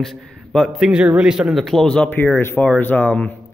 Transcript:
But things are really starting to close up here as far as